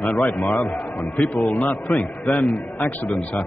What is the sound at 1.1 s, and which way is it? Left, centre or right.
A man's voice, left.